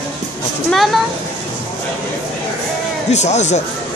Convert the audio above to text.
Maman. Dis.